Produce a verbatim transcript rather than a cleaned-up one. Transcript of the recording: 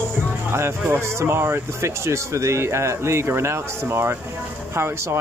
And of course, tomorrow the fixtures for the uh, league are announced tomorrow. How excited?